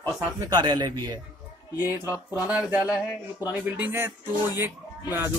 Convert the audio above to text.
और साथ में कार्यालय भी है। ये थोड़ा पुराना विद्यालय है, ये पुरानी बिल्डिंग है, तो ये जो।